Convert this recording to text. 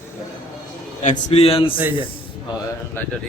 Experience. এই যে। লাইটটা।